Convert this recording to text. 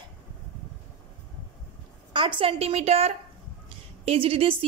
8 centimetre. એ જ રીતે.